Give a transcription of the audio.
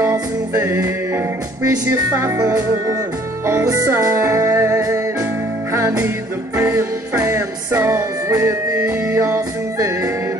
Awesome thing. Wish you Pfeffer on the side. I need the prim pram sauce with the awesome thing.